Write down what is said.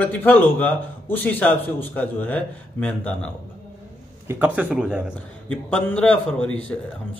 प्रतिफल होगा उस हिसाब से उसका जो है मेहनताना होगा। ये कब से शुरू हो जाएगा सर? ये 15 फरवरी से हम।